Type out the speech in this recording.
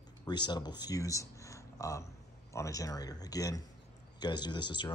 Resettable fuse on a generator. Again, you guys do this as your